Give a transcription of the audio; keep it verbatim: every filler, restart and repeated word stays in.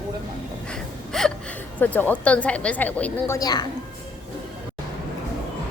오랜만이다. 그죠? 어떤 삶을 살고 있는 거냐?